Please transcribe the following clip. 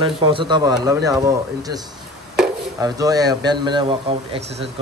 पाउँछ तपाईँहरूलाई पनि अब इन्ट्रेस्ट, अब जो बिहान बिहान वर्कआउट एक्सर्साइज।